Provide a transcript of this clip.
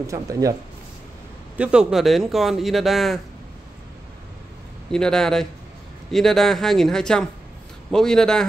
Tại Nhật. Tiếp tục là đến con Inada. Inada đây. Inada 2200. Mẫu Inada.